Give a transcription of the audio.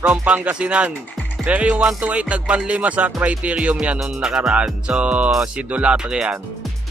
From Pangasinan. Pero yung 128 nagpanlima sa criterium yan nung nakaraan. So si Dulatre yan.